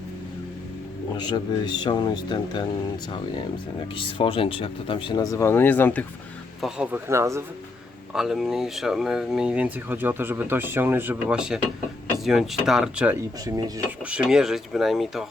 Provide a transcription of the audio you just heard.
Żeby ściągnąć ten cały, nie wiem, ten jakiś sworzeń, czy jak to tam się nazywa. No nie znam tych fachowych nazw, ale mniej więcej chodzi o to, żeby to ściągnąć, żeby właśnie zdjąć tarczę i przymierzyć bynajmniej to.